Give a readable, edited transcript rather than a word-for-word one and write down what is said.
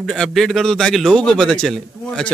Update कर दो ताकि लोगों को पता चले। अच्छा।